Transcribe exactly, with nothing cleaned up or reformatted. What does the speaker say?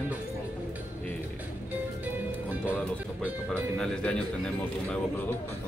Eh, con todos los propuestos para finales de año tenemos un nuevo producto.